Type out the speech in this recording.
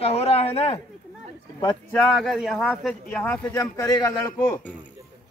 हो रहा है ना, बच्चा अगर यहाँ से जंप करेगा लड़को।